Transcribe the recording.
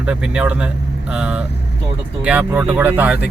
പിന്നെ അവിടുന്ന് gap road കൂടെ താഴത്തേക്ക്.